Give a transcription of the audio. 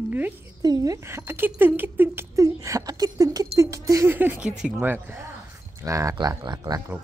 คิดถึงคิดถึงคิดถึงคิดถึงคิดถึงคิดถึงคิดถึงคิดถึงมาก รักรักรักรักลูก